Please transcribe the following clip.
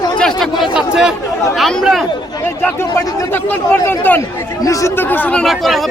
চেষ্টা করে যাচ্ছে। আমরা এই জাতীয় পার্টি যতক্ষণ পর্যন্ত নিষিদ্ধ ঘোষণা না করা হবে।